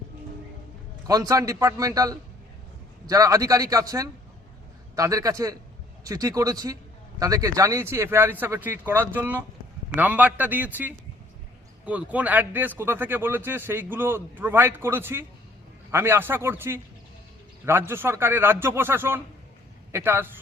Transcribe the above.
Concern departmental যারা আধিকারিক আছেন তাদের কাছে চিঠি করেছি, তাদেরকে জানিয়েছি এফআইআর হিসাবে ট্রিট করার জন্য, নাম্বারটা দিয়েছি, কোন অ্যাড্রেস কোথা থেকে বলেছে সেইগুলো প্রোভাইড করেছি। আমি আশা করছি রাজ্য সরকারের রাজ্য প্রশাসন এটা।